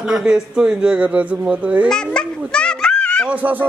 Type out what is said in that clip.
यस्तो इन्जोय गरिरहेको छु म त। ए।